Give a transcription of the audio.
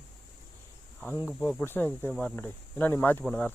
அங்கே பிடிச்சா இங்கே மாட்டினடி. ஏன்னா நீ மாற்றி போன வேறு.